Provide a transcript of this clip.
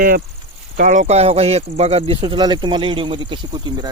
काळो काय हो का, हे बघा, दिसूच लागले तुम्हाला व्हिडिओ मध्ये कशी कोथिंबीर.